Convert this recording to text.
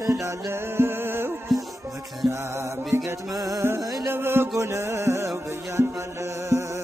እላለሁ። መከራም ቢገጥመኝ ለበጎ ነው ብዬ አልፋለሁ።